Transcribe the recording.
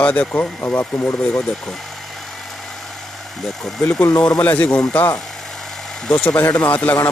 देखो अब आपको मोड पर देखो, देखो देखो बिल्कुल नॉर्मल ऐसे घूमता। 265 में हाथ लगाना।